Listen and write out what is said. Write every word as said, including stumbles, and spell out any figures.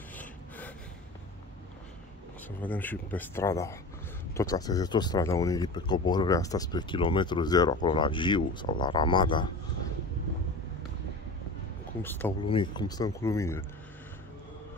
Să vedem și pe strada, tot asta este tot strada Unirii, pe coborârea asta spre kilometru zero, acolo la Jiu sau la Ramada. Cum stau lumini, cum stăm cu luminile.